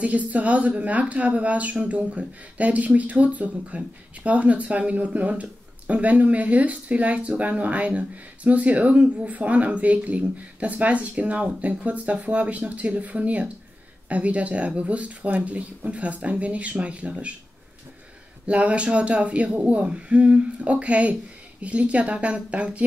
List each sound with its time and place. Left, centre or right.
0.0 s speech: right
18.5 s speech: right